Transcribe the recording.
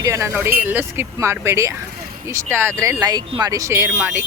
ವಿಡಿಯೋನ ನೋಡಿ, ಎಲ್ಲೂ ಸ್ಕಿಪ್ ಮಾಡಬೇಡಿ. ಇಷ್ಟ ಆದರೆ ಲೈಕ್ ಮಾಡಿ, ಶೇರ್ ಮಾಡಿ.